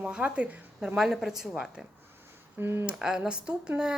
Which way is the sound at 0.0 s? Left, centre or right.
Right.